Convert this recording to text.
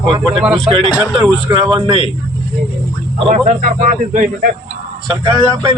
કોઈ ખોટી ઉશ્કેરણી કરતા ઉશ્કેરાવાનું નહીં. સરકાર પાસેથી જોઈએ છે. સરકાર જ આપે.